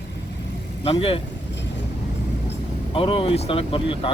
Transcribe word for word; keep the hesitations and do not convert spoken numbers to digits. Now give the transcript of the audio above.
ನಮಗೆ ಅವರು ಈ ಸ್ಥಳಕ್ಕೆ ಬರ್ಲಿಕ್ಕೆ.